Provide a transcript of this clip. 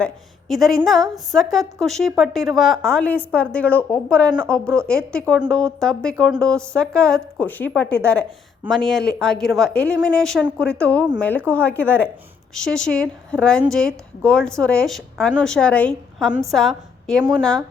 ಇದರಿಂದ ಸಖತ್ ಖುಷಿ ಪಟ್ಟಿರುವ ಹಾಲಿ ಸ್ಪರ್ಧಿಗಳು ಒಬ್ಬರನ್ನು ಒಬ್ಬರು ಎತ್ತಿಕೊಂಡು ತಬ್ಬಿಕೊಂಡು ಸಖತ್ ಖುಷಿ ಪಟ್ಟಿದ್ದಾರೆ. ಮನೆಯಲ್ಲಿ ಆಗಿರುವ ಎಲಿಮಿನೇಷನ್ ಕುರಿತು ಮೆಲುಕು ಹಾಕಿದ್ದಾರೆ. ಶಿಶಿರ್, ರಂಜಿತ್, ಗೋಲ್ಡ್ ಸುರೇಶ್, ಅನುಷಾ ರೈ, ಹಂಸ, ಯಮುನಾ.